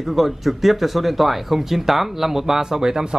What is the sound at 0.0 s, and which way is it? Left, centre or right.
Speech, centre.